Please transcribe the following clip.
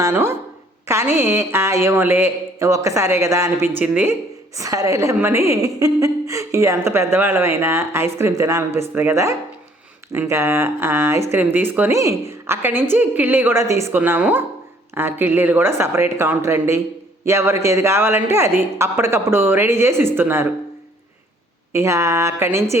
కానీ ఏమోలే ఒక్కసారే కదా అనిపించింది. సరేలేమ్మని ఎంత పెద్దవాళ్ళమైనా ఐస్ క్రీమ్ తినాలనిపిస్తుంది కదా. ఇంకా ఐస్ క్రీమ్ తీసుకొని అక్కడి నుంచి కిళ్ళీ కూడా తీసుకున్నాము. ఆ కిళ్ళీలు కూడా సపరేట్ కౌంటర్ అండి. ఎవరికి ఏది కావాలంటే అది అప్పటికప్పుడు రెడీ చేసి ఇస్తున్నారు. ఇక అక్కడి నుంచి.